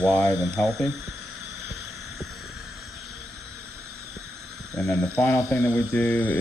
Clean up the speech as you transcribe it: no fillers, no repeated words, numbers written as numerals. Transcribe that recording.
Alive and healthy. And then the final thing that we do